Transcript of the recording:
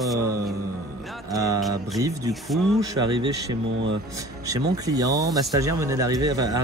À Brive, du coup, je suis arrivé chez mon client. Ma stagiaire venait d'arriver, enfin,